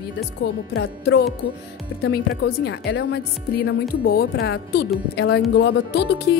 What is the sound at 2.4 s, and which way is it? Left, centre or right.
Speech, left.